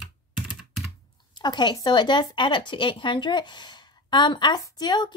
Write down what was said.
Okay, so it does add up to 800. I still